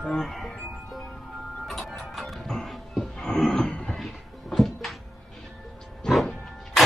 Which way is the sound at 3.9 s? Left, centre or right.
Centre.